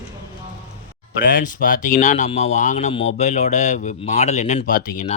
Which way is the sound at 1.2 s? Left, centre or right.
Left.